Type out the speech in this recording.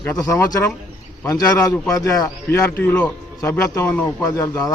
గత సంవత్సరం పంచాయతీరాజ్ ఉపాధ్యాయ PRTUలో సభ్యత్వం ఉన్న ఉపాధ్యాయులు దాదాపు.